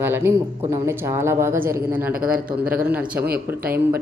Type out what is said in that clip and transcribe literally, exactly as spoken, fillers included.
మొక్కుకున్నామండి. చాలా బాగా జరిగింది నడకదారి. తొందరగానే నడిచాము. ఎప్పుడు టైం.